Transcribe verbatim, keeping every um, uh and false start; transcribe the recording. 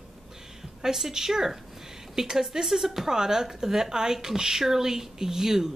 I said, sure, because this is a product that I can surely use.